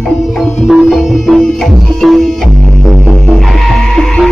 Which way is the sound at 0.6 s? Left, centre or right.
Centre.